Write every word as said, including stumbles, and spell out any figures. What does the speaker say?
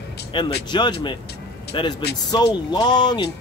And the judgment that has been so long and